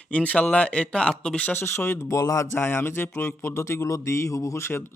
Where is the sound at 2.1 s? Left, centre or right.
Left.